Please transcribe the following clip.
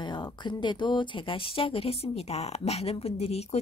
근데도 제가 시작을 했습니다. 많은 분들이 잊고